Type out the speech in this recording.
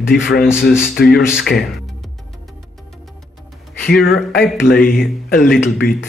Differences to your skin. Here I play a little bit.